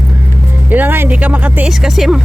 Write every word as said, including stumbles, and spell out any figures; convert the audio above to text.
Yun na nga, hindi ka makatiis kasi.